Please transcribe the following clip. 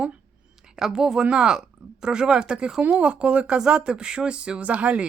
Або вона проживає в таких умовах, коли казати щось взагалі.